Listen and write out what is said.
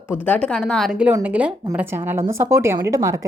പുതുതായിട്ട് കാണുന്ന ആരെങ്കിലും ഉണ്ടെങ്കിൽ നമ്മുടെ ചാനലൊന്ന് സപ്പോർട്ട് ചെയ്യാൻ വേണ്ടിയിട്ട് മറക്കരുത്.